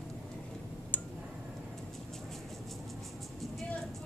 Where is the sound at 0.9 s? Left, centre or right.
Left.